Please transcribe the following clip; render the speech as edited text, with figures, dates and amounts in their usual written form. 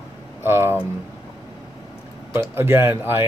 But again, I